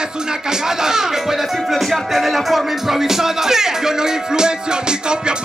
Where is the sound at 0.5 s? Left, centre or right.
Centre.